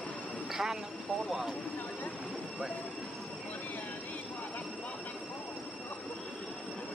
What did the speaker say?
ខាននឹងថត។ បាទ។